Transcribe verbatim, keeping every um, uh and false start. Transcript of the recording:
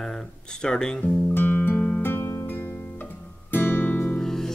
Uh, starting.